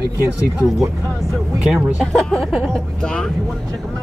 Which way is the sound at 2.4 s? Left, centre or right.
Centre.